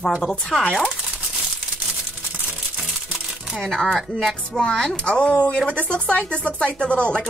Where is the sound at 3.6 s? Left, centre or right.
Centre.